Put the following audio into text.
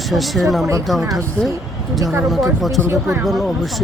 শেষে নাম্বার দেওয়া থাকবে, যারা ওনাকে পছন্দ করবেন অবশ্যই।